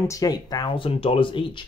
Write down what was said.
$28,000 each.